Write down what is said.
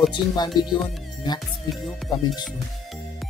Watching my video. Next video coming soon.